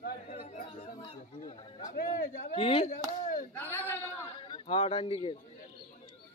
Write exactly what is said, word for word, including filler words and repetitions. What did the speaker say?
কি? হ্যাঁ, ডান দিকে।